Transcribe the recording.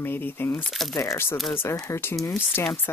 Mermaidy things there. So those are her two new stamp sets.